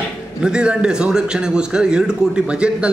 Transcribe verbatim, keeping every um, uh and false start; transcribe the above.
ನದಿ ದಂಡೆ ಸಂರಕ್ಷಣೆಗೋಸ್ಕರ ಎರಡು ಕೋಟಿ ಬಜೆಟ್ನಲ್ಲಿ.